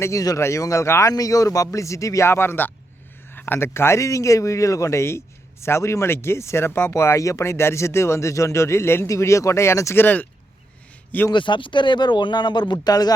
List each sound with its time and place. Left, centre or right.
0.0 s speech: left
1.1 s speech: left
10.0 s speech: left
11.3 s speech: left